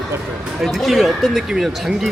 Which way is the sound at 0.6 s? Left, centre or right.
Centre.